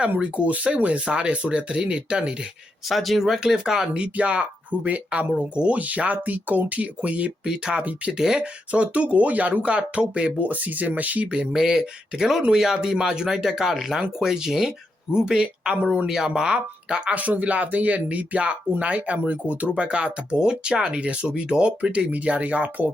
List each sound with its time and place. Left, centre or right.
0.2 s speech: right
2.9 s speech: centre
3.4 s speech: centre
4.0 s speech: right
7.3 s speech: centre
7.8 s speech: right
8.2 s speech: centre
8.7 s speech: right
11.5 s speech: centre
16.0 s speech: centre; by 22.9 s right